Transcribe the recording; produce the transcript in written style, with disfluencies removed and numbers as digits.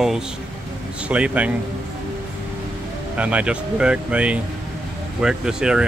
Sleeping, and they just work this area.